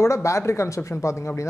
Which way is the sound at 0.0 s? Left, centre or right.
Left.